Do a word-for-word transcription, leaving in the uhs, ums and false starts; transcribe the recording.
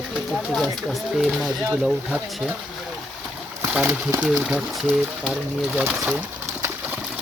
পুকুর থেকে আস্তে আস্তে মাছগুলো উঠাচ্ছে, পানি থেকে উঠাচ্ছে, পাড়ে নিয়ে যাচ্ছে।